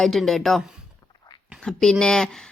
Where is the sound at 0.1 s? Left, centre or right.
Centre.